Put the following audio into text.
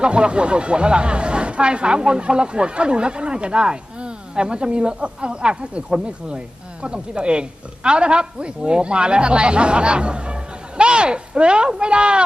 ก็คนละขวดคนละขวดแล้วล่ะชายสามคนคนละขวดก็ดูแล้วก็น่าจะได้ แต่มันจะมีเลอะเออเออถ้าเกิดคนไม่เคย ก็ต้องคิดเอาเอง เอานะครับโอ้มาแล้ว อะไรเลยละ ได้หรือไม่ได้